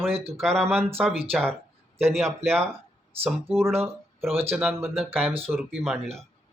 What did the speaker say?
तुकारामांचा विचार त्यांनी आपल्या संपूर्ण प्रवचनांमधनं कायमस्वरूपी मांडला.